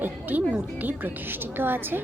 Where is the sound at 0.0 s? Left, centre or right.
Right.